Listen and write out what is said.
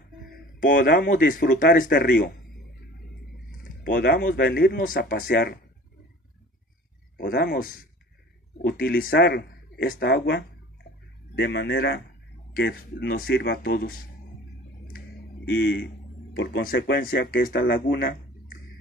Podamos disfrutar este río, podamos venirnos a pasear, podamos utilizar esta agua de manera que nos sirva a todos y por consecuencia que esta laguna.